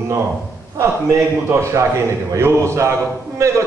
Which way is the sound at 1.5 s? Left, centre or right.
Right.